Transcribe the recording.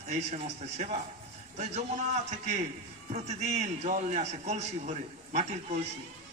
এই সমস্ত সেবা। তো যমুনা থেকে প্রতিদিন জল নিয়ে আসে কলসি ভরে, মাটির কলসি।